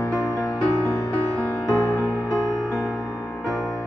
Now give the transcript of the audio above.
(no speech)